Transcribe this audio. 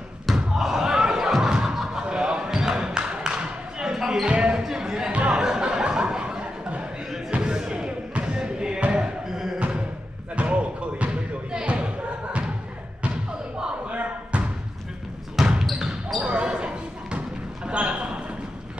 间谍，间谍。那等会儿我扣的一分钟一个。对。扣的。